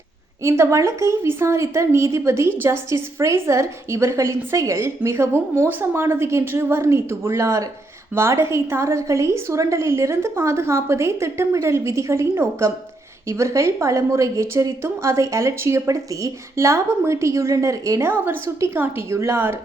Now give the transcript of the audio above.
இந்த வழக்கை விசாரித்த நீதிபதி ஜஸ்டிஸ் ஃப்ரேசர் இவர்களின் செயல் மிகவும் மோசமானது என்று வர்ணித்துள்ளார். வாடகைதாரர்களை சுரண்டலிலிருந்து பாதுகாப்பதே திட்டமிடல் விதிகளின் நோக்கம். இவர்கள் பலமுறை எச்சரித்தும் அதை அலட்சியப்படுத்தி லாபம் ஈட்டியுள்ளனர் என அவர் சுட்டிக்காட்டியுள்ளார்.